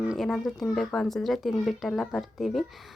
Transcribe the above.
ಏನಾದರೂ ತಿನ್ನಬೇಕು ಅನಿಸಿದ್ರೆ ತಿಂದುಬಿಟ್ಟೆಲ್ಲ ಬರ್ತೀವಿ.